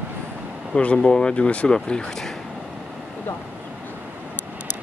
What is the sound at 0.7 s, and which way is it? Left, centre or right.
Speech, centre.